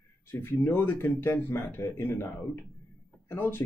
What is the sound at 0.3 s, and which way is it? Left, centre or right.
Speech, left.